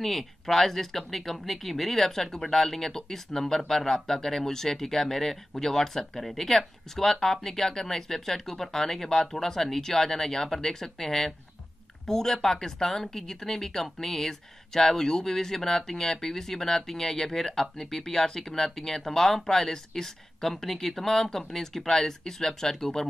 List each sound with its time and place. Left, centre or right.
0.0 s speech: centre